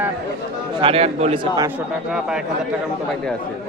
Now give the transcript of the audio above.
8.5 বলেছে, 500 টাকা বা 1000 টাকার মতো বাইরে আছে।